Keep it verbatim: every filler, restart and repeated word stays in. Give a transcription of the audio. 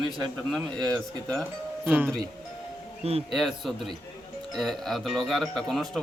সাহেবটার নাম এস কিতা চৌধুরী, এস চৌধুরী। এ লগে আরেকটা কনস্টেবল।